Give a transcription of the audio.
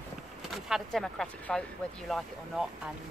We've had a democratic vote, whether you like it or not, and